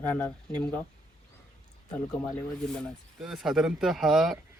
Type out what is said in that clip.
राहणार निमगाव, तालुका मालेगाव, जिल्हा नाशिक. तर साधारणतः हा